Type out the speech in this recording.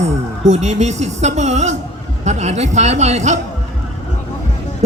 คู่นี้มีสิทธิ์เสมอท่านอาจได้พายใหม่ครับ